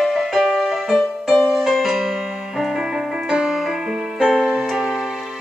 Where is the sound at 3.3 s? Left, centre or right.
Centre.